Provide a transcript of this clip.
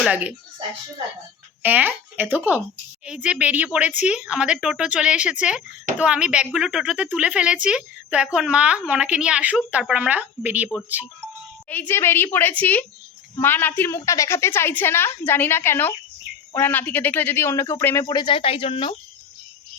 লাগে। হ্যাঁ, এত কম। এই যে বেরিয়ে পড়েছি, আমাদের টোটো চলে এসেছে। তো আমি ব্যাগগুলো টোটোতে তুলে ফেলেছি। তো এখন মা মনাকে নিয়ে আসুক, তারপর আমরা বেরিয়ে পড়ছি। এই যে বেরিয়ে পড়েছি। মা নাতির মুখটা দেখাতে চাইছে না, জানি না কেন। ওনার নাতিকে দেখলে যদি অন্য কেউ প্রেমে পড়ে যায়, তাই জন্য।